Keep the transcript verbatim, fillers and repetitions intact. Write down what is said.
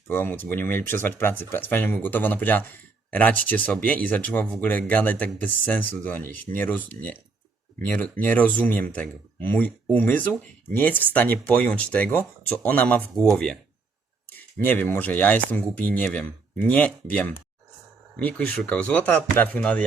Pomóc, bo nie umieli przesłać pracy. Pra- Sprawdzian był gotowy, ona powiedziała: radźcie sobie, i zaczęła w ogóle gadać tak bez sensu do nich. Nie, roz, nie, nie, ro- nie rozumiem tego. Mój umysł nie jest w stanie pojąć tego, co ona ma w głowie. Nie wiem, może ja jestem głupi, nie wiem. Nie wiem. Mikuś szukał złota, trafił na